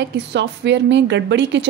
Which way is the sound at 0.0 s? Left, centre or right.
Right.